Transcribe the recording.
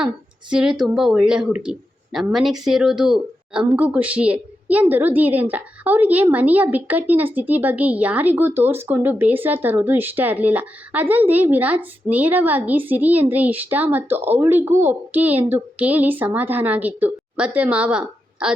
ಸಿರಿ ತುಂಬ ಒಳ್ಳೆ ಹುಡುಗಿ, ನಮ್ಮನೆಗೆ ಸೇರೋದು ನಮಗೂ ಖುಷಿಯೇ ಎಂದರು ಧೀರೇಂದ್ರ. ಅವರಿಗೆ ಮನೆಯ ಬಿಕ್ಕಟ್ಟಿನ ಸ್ಥಿತಿ ಬಗ್ಗೆ ಯಾರಿಗೂ ತೋರಿಸ್ಕೊಂಡು ಬೇಸರ ತರೋದು ಇಷ್ಟ ಇರಲಿಲ್ಲ. ಅದಲ್ಲದೆ ವಿರಾಜ್ ನೇರವಾಗಿ ಸಿರಿ ಎಂದರೆ ಇಷ್ಟ ಮತ್ತು ಅವಳಿಗೂ ಒಪ್ಪಿಗೆ ಎಂದು ಕೇಳಿ ಸಮಾಧಾನ ಆಗಿತ್ತು. ಮತ್ತೆ ಮಾವ.